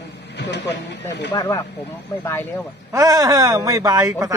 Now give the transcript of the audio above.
จนคนในหมู่บ้านว่าผมไม่บายแล้วอ่ะ ไม่บายภาษา